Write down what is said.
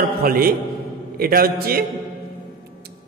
ফলে এটা হচ্ছে।